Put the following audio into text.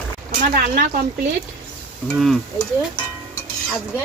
আমার রান্না কমপ্লিট। এই যে আজকে।